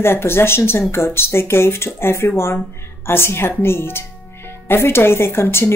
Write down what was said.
Their possessions and goods, they gave to every one as he had need. Every day they continued.